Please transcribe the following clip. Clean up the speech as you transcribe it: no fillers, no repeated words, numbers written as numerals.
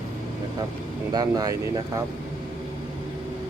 นะครับทางด้านในนี้นะครับ